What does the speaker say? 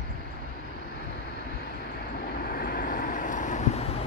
(no speech)